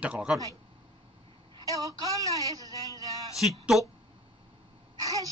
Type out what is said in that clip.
たかわかる？はい。え、わかんないです、全然。嫉妬。